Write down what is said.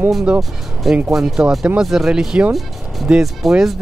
Mundo en cuanto a temas de religión después.